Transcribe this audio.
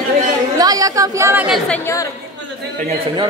No, yo confiaba en el señor. En el señor.